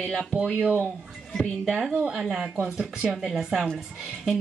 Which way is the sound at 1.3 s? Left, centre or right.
Centre.